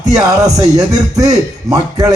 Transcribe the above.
மத்திய அரசை எதிர்த்து மக்களை.